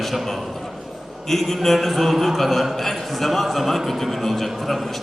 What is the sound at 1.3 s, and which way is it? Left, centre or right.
A man's voice, centre.